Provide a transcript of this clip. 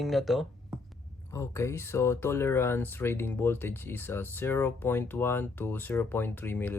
Na to. Okay, so tolerance reading voltage is 0.1 to 0.3 mV.